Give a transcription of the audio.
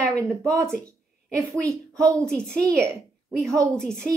In the body. If we hold it here, we hold it here.